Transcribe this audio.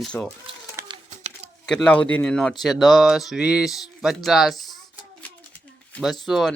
100. કેટલા સુધીની નોટ છે? 10, 20, 50, 200.